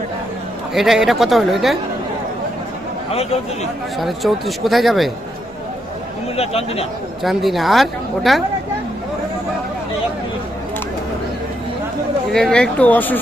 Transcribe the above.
এটা এটা কত হলো? এটা 34.5। কোথায় যাবে? চান্দিনা। আর ওটা? এটা একটু অসুস্থ।